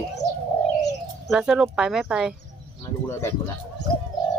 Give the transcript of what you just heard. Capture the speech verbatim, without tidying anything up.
แล้วสรุปไปไม่ไป ไม่รู้เลยแบตหมดแล้ว